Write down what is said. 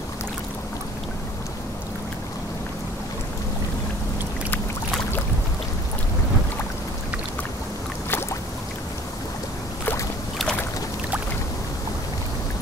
(no speech)